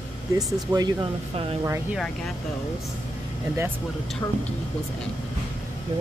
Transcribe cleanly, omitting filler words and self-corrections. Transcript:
This is where you're going to find right here. I got those, and that's where the turkey was at. You're